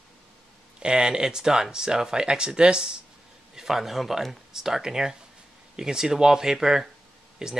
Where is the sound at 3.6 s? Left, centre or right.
Centre.